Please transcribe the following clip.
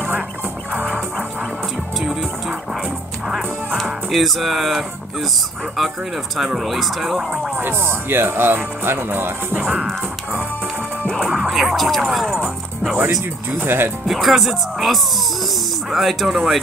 Is Ocarina of Time a release title? It's, yeah, I don't know, actually. Oh. Why did you do that? Because it's awesome! I don't know why I